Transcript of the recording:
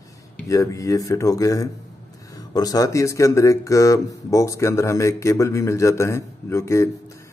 ये अभी ये फिट हो गया है। और साथ ही इसके अंदर एक बॉक्स के अंदर हमें एक केबल भी मिल जाता है जो कि